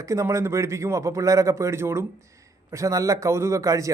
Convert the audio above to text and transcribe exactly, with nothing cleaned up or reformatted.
നമ്മളൊന്ന് പേടിപ്പിക്കും, അപ്പോൾ പിള്ളേരൊക്കെ പേടിച്ചോടും. പക്ഷേ നല്ല കൗതുക കാഴ്ച.